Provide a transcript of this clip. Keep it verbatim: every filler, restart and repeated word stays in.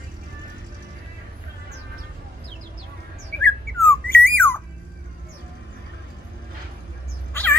(no speech)